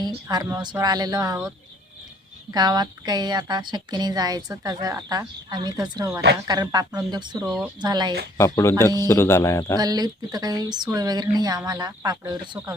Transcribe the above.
Form हाऊसवर आलेलो आहोत. गावात काही आता शक्य नाही जायचं, त्याचं आता आम्ही इथंच राहू आता, कारण पापड उद्योग सुरू झाला आहे. पापड उद्योग सुरू झाला आहे आता. गल्लीत तिथं काही सोय वगैरे नाही आम्हाला पापड वगैरे सुकवण्याची.